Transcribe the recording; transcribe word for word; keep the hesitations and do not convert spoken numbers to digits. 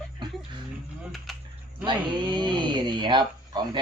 นี่นี่ครับของแท้